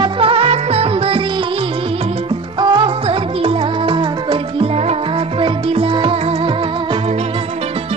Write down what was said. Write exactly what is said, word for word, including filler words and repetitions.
Dapat memberi. Oh pergilah, pergilah, pergilah.